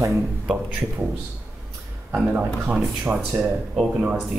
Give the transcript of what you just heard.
Playing Bob Triples, and then I kind of tried to organise the